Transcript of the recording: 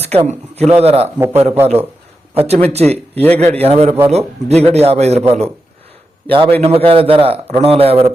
Capsicum kilo ధర 30 రూపాయలు. పచ్చిమిర్చి ఏ గ్రేడ్ 80 రూపాయలు, బి గ్రేడ్ 55 రూపాయలు. 50 నిమ్మకాయల ధర 250 రూపాయలు.